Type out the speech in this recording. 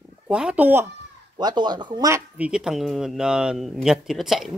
quá to, quá to nó không mát, vì cái thằng Nhật thì nó chạy.